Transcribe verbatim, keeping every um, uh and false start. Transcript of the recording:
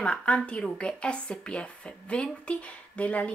Antirughe S P F venti della linea.